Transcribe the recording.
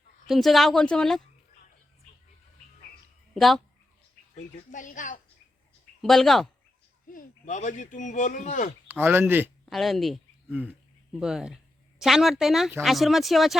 तुमचं गाव कोणचं म्हणलं? गाव? बलगाव. बाबाजी, तुम बोलो ना. आळंदी. आळंदी. हं. बर, छान वाटतंय ना? छान. आश्रमात सेवा छान.